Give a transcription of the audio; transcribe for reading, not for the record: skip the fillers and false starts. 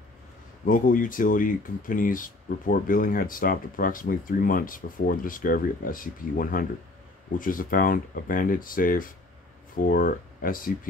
Local utility companies report billing had stopped approximately 3 months before the discovery of SCP-100, which was found abandoned save for SCP.